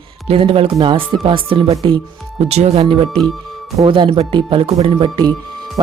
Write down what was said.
లేదంటే వాళ్ళకు ఆస్తిపాస్తుల్ని బట్టి, ఉద్యోగాన్ని బట్టి, హోదాని బట్టి, పలుకుబడిని బట్టి.